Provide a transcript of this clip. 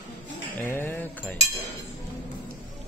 E khai.